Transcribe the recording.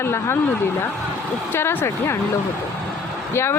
लहान मुलीला उपचारासाठी आणलं होतं. यावेळी.